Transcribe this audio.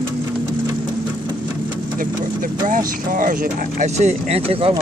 The brass cars, I see antique.